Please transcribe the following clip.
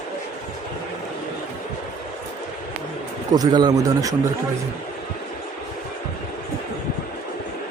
Coffee কালারের মধ্যে অনেক সুন্দর একটা ডিজাইন।